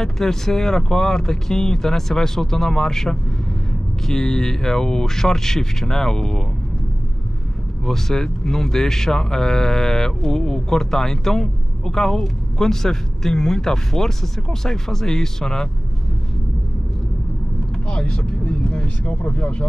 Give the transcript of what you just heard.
Terceira, quarta, quinta, né? Você vai soltando a marcha, que é o short shift, né? Você não deixa o cortar. Então, o carro, quando você tem muita força, você consegue fazer isso, né? Ah, isso aqui, né? Esse carro para viajar.